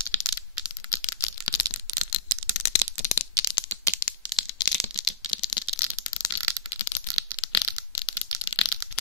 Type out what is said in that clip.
(no speech)